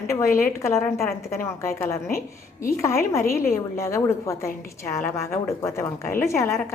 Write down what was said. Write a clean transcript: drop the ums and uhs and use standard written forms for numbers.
అంటే violet colour అంటారు అందుకని వంకాయ కలర్ని. ఈ కాయలు మరీ లేవుల్లాగా ఉడికిపోతాయండి, చాలా బాగా ఉడికిపోతాయి. వంకాయలు చాలా రకాలు.